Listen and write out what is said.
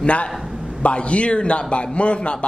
Not by year, not by month, not by